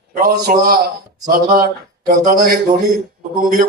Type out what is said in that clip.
विवाह सोहळा साजरा करताना हे दोन्ही कुटुंबीय.